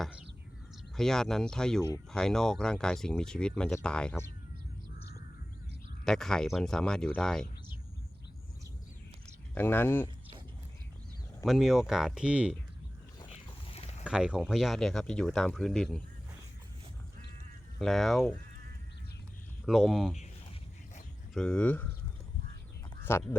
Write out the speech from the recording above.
พยาธินั้นถ้าอยู่ภายนอกร่างกายสิ่งมีชีวิตมันจะตายครับ แต่ไข่มันสามารถอยู่ได้ ดังนั้นมันมีโอกาสที่ไข่ของพยาธิเนี่ยครับจะอยู่ตามพื้นดิน แล้วลมหรือสัตว์